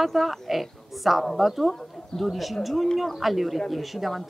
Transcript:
È sabato 12 giugno alle ore 10 davanti